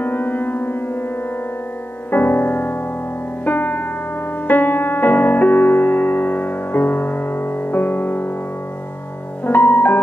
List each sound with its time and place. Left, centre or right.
0.0 s music: left
2.0 s music: left
9.5 s music: left